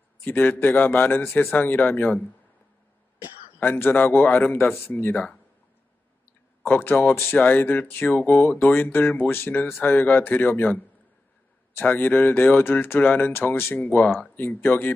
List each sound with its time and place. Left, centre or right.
0.2 s speech: left
3.5 s speech: left
6.6 s speech: left